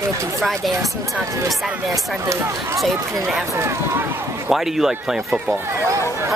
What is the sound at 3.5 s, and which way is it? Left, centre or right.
Speech, right.